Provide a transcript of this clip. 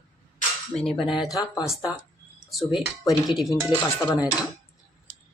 मैंने बनाया था पास्ता सुबह, परी के टिफ़िन के लिए पास्ता बनाया था।